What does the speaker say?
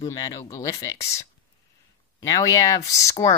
Bromatoglyphics. Now we have Squirrel.